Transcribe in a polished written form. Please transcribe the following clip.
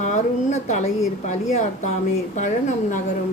ஆருண்ண தலையீர் பலியார் தாமே பழனம் நகரும்.